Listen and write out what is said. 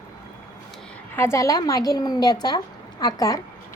हा झाला मागील मुंड्याचा आकार.